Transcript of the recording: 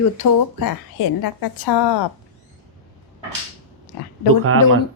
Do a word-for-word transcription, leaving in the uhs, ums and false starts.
YouTube ค่ะ เห็นแล้วก็ชอบค่ะ ลูกค้ามา